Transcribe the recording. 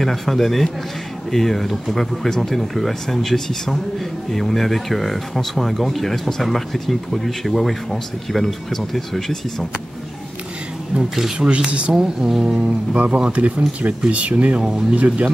La fin d'année et donc on va vous présenter donc le Ascend G600 et on est avec François Ingan qui est responsable marketing produit chez Huawei France et qui va nous présenter ce G600. Donc sur le G600, on va avoir un téléphone qui va être positionné en milieu de gamme.